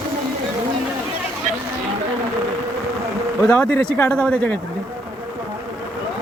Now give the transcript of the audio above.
हो, जावा, ती रशी काढा, जावा त्याच्या.